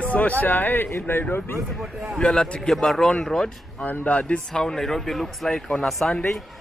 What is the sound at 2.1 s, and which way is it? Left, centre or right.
Speech, centre.